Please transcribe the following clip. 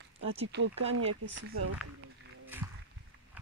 A ti klokani, jaké sú veľké.